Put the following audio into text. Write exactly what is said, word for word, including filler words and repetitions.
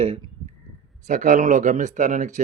సకాలంలో గమ్యస్థానానికి.